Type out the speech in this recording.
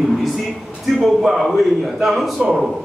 Ìmísí tí gbogbo àwọn èèyàn tá à ń sọ̀rọ̀.